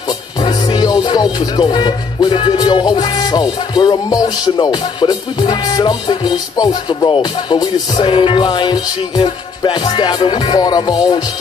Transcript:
The CEO's gophers gopher. We're the video hostess hoe. We're emotional, but if we peeps it, I'm thinking we supposed to roll. But we the same lying, cheating, backstabbing. We part of our own.